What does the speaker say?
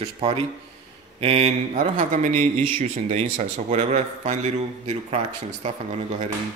Putty. And I don't have that many issues in the inside, so whatever I find little cracks and stuff, I'm gonna go ahead and